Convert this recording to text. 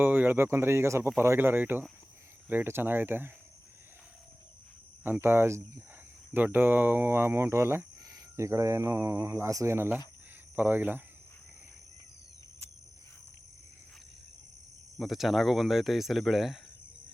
ಹೇಳ್ಬೇಕು ಅಂದರೆ ಈಗ ಸ್ವಲ್ಪ ಪರವಾಗಿಲ್ಲ, ರೇಟು ಚೆನ್ನಾಗೈತೆ ಅಂತ. ದೊಡ್ಡ ಅಮೌಂಟು ಅಲ್ಲ, ಈ ಕಡೆ ಏನು ಲಾಸು ಏನಲ್ಲ, ಪರವಾಗಿಲ್ಲ. ಮತ್ತು ಚೆನ್ನಾಗೂ ಬಂದೈತೆ ಈ ಸಲ ಬೆಳೆ.